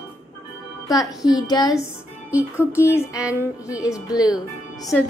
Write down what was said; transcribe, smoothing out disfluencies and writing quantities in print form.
But he does eat cookies and he is blue. So